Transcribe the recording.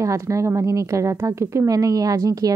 हाथ उठाने का मन ही नहीं कर रहा था, क्योंकि मैंने ये आज ही किया।